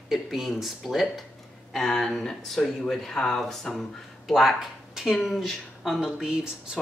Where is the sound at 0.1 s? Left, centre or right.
Centre.